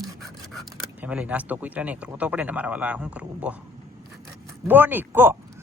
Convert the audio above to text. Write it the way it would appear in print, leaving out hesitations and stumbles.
Family, નાસ્તો કુતરા નહીં કરવો તો પડે ને મારા વાલા. શું કરવું? બો બોની કો.